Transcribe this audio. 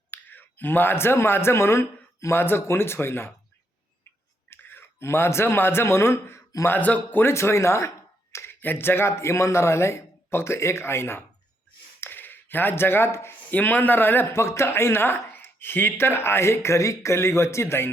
माझं माझं म्हणून माझं कोणीच होईना, माझं माझं म्हणून माझं कोणीच होईना. या जगात इमानदार राहिलाय फक्त एक आयना. ह्या जगात इमानदार राहिलाय फक्त आयना. ही तर आहे खरी कलियुगाची दैना.